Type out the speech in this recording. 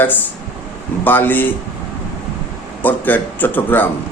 Bali Orchid, Chittagong.